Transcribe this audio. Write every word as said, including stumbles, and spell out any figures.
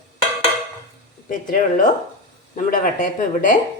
ഇപ്പം ഇത്രയേ ഉള്ളൂ നമ്മുടെ വട്ടയപ്പം ഇവിടെ.